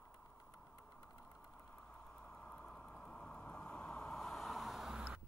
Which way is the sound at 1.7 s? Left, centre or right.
Centre.